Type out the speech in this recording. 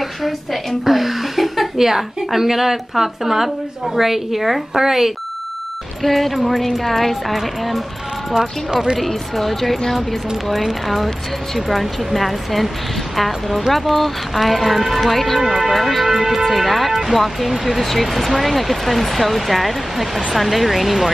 Pictures to input. Yeah, I'm gonna pop them up right here. All right. Good morning, guys. I am walking over to East Village right now because I'm going out to brunch with Madison at Little Rebel. I am quite hungover, you could say that. Walking through the streets this morning, like it's been so dead, like a Sunday rainy morning.